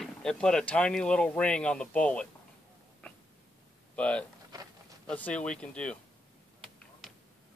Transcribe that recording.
It put a tiny little ring on the bullet. But let's see what we can do.